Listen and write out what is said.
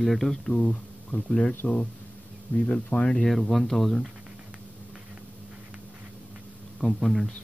Later to calculate, so we will find here 1000 components.